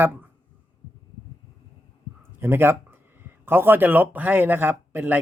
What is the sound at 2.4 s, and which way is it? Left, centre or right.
Speech, right.